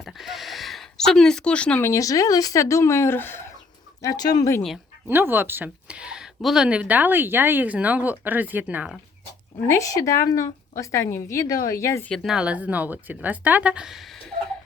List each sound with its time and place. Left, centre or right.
0.0 s a sound: centre
2.0 s speech: left
2.6 s speech: left
4.0 s speech: left
5.0 s speech: right
5.9 s a sound: centre
6.7 s speech: right
9.6 s a woman's voice: left
12.2 s speech: centre
12.5 s speech: right
13.8 s speech: centre